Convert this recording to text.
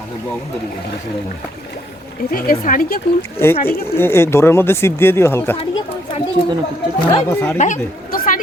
এই দৌড়ের মধ্যে সিপ দিয়ে দিও হালকা। তো শাড়ি।